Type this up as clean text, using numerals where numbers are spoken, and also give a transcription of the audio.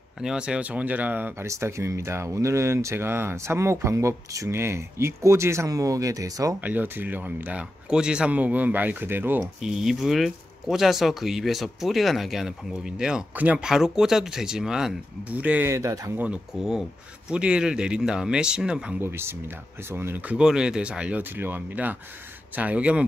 안녕하세요. 정원제라 바리스타 김입니다. 오늘은 제가 삽목 방법 중에 잎꽂이 삽목에 대해서 알려드리려고 합니다. 잎꽂이 삽목은 말 그대로 이 잎을 꽂아서 그 잎에서 뿌리가 나게 하는 방법인데요. 그냥 바로 꽂아도 되지만 물에다 담궈 놓고 뿌리를 내린 다음에 심는 방법이 있습니다. 그래서 오늘은 그거에 대해서 알려드리려고 합니다. 자, 여기 한번